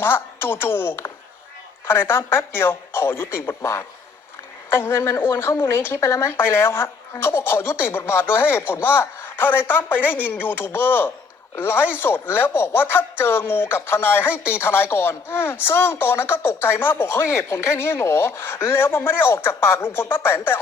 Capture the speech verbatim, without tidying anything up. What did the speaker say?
ฮะจู่ๆทนายตั้มแป๊บเดียวขอยุติบทบาท แต่เงินมันโอนเข้ามูลนิธิไปแล้วไหม ไปแล้วฮะเขาบอกขอยุติบทบาทโดยให้เหตุผลว่าทนายตั้มไปได้ยินยูทูบเบอร์ไลฟ์สดแล้วบอกว่าถ้าเจองูกับทนายให้ตีทนายก่อน ซึ่งตอนนั้นก็ตกใจมากบอกเฮ้ยเหตุผลแค่นี้เองเหรอแล้วมันไม่ได้ออกจากปากลุงพลป้าแตนแต่